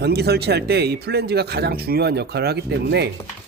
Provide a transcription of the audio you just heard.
변기 설치할 때 이 플랜지가 가장 중요한 역할을 하기 때문에.